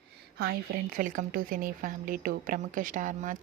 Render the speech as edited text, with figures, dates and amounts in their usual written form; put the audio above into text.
Hi friends, welcome to Cine Family 2. ప్రముఖ star మా.